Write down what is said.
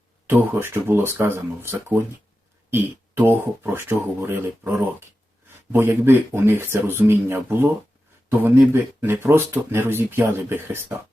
Того, що було сказано в законі, і того, про що говорили пророки. Бо якби у них це розуміння було, то вони би не просто не розіп'яли би Христа.